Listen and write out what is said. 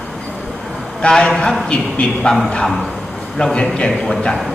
กายทับจิตปิดบังธรรม เราเห็นแก่ตัวจัด